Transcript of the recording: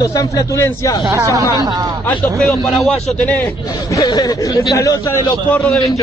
San Flatulencia, se llama. Alto pedo paraguayo tenés. Esa losa de los porros de 20.